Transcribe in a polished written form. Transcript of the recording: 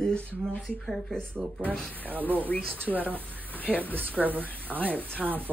This multi-purpose little brush, got a little reach to it. I don't have the scrubber. I don't have time for